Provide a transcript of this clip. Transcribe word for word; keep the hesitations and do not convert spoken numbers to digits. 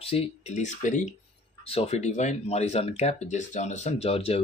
Ellyse Perry, Sophie Devine, Marizanne Kapp, Jess Jonassen, Georgia.